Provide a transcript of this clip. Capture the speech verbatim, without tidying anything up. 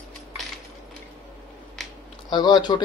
अगो छोटे।